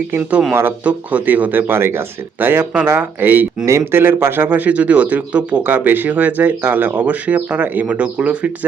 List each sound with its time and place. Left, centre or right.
0.2 s speech: centre